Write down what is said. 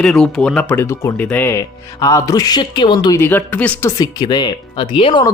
ರೂಪವನ್ನು ಪಡೆದುಕೊಂಡಿದೆ. ಆ ದೃಶ್ಯಕ್ಕೆ ಒಂದು ಇದೀಗ ಟ್ವಿಸ್ಟ್ ಸಿಕ್ಕಿದೆ. ಅದೇನು ಅನ್ನೋದು.